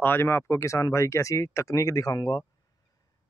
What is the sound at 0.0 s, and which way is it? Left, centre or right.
Speech, left.